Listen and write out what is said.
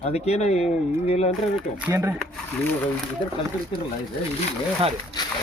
ಅದಕ್ಕೇನು ಇಲ್ಲ ಅನ್ರಿ ಅದಕ್ಕೆ? ಏನ್ರಿ? ನೀವು ಇದ್ರ ಕಲ್ತಿರ್ತೀರಲ್ಲ ಇದು. ಹಾಂ ರೀ.